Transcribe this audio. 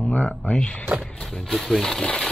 Nga, ay, 2020.